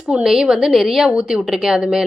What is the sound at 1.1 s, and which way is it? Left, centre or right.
Speech, centre.